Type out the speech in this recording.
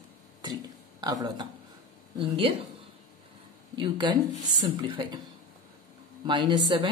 3. அவ்வளோதான். இங்கே you can simplify. Minus 7.